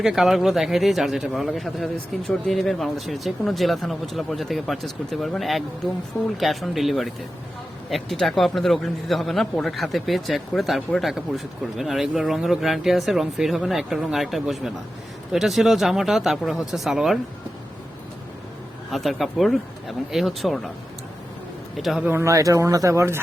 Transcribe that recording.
কালারগুলো দেখাই দিই, যার যেটা ভালো লাগে সাথে সাথে স্ক্রিনশট দিয়ে নেবেন। বাংলাদেশের যে কোনো জেলা, থানা, উপজেলা পর্যায় থেকে পারচেস করতে পারবেন একদম full cash on ডেলিভারিতে। একটি টাকাও আপনাদের অগ্রিম দিতে হবে না, প্রোডাক্ট হাতে পেয়ে চেক করে তারপরে টাকা পরিশোধ করবেন। আর এগুলোর রঙেরও গ্যারান্টি আছে, রং ফেড হবে না, একটা রং আরেকটা বসবে না। তো এটা ছিল জামাটা, তারপরে হচ্ছে সালোয়ার, হাতার কাপড় এবং এই হচ্ছে ওড়না। এটা হবে ওড়না, এটা ওড়নাতে আবার।